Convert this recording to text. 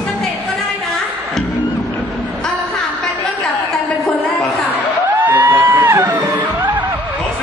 Stage ก็ได้นะ เอาละค่ะไปเริ่มจากสแตมเป็นคนแรกค่ะ ขอ